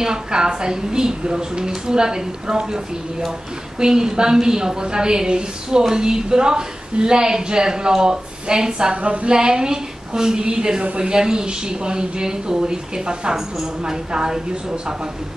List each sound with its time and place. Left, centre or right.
0.0 s a woman's voice: right
3.8 s a woman's voice: right
8.9 s a woman's voice: right
9.3 s a woman's voice: right